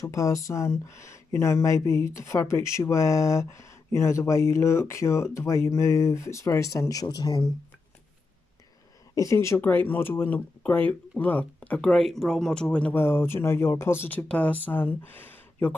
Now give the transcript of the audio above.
Person, you know, maybe the fabrics you wear, you know, the way you look, the way you move, it's very essential to him. He thinks you're a great model in the great, well, a great role model in the world. You know, you're a positive person. You're